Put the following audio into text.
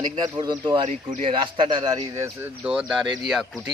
মানিকনাথ পর্যন্ত আর এই খুঁটি রাস্তাটার আর ধারে দিয়া খুঁটি।